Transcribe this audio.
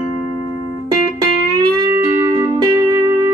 (no speech)